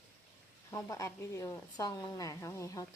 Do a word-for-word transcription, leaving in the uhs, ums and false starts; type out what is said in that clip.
เฮาบ่อัดวิดีโอซ่องเมืองหน้าเฮาให้เฮา